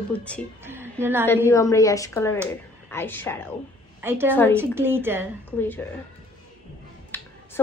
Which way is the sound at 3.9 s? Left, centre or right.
Centre.